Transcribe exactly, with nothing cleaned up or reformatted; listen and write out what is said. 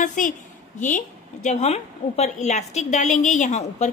से ये जब हम ऊपर इलास्टिक डालेंगे, यहाँ ऊपर।